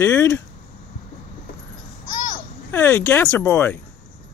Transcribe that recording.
Dude. Oh. Hey, Gasser boy.